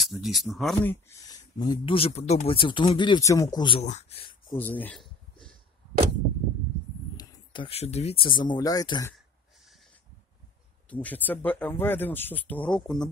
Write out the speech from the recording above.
Дійсно гарний. Мені дуже подобаються автомобілі в цьому кузові. Так що дивіться, замовляйте. Тому що це BMW 96-го року на.